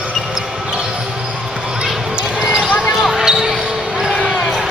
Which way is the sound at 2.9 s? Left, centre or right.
Centre.